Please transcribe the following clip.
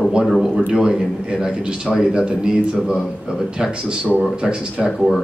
Wonder what we're doing, and I can just tell you that the needs of a Texas or Texas Tech or